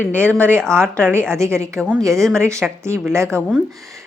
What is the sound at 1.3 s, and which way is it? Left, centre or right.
A woman's voice, right.